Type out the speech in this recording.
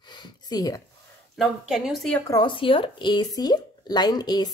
See here. Now, can you see across here AC, line AC?